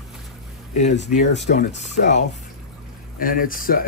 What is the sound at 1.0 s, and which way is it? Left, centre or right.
Speech, left.